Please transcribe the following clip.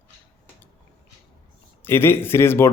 ఇది series board.